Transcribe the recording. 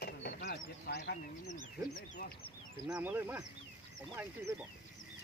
เจ็บสายขั้นหนึ่งมันขึ้นได้ตัว ขึ้นน้ำมาเลยมา ผมมาจริงๆเลยบอก